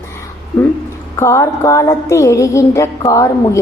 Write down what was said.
கார்காலத்து எழுகின்ற கார்முகில்.